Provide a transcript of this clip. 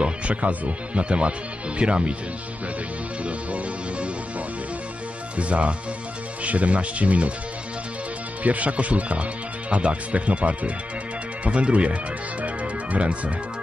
Przekazu na temat piramid. Za 17 minut pierwsza koszulka Adax Technoparty powędruje w ręce.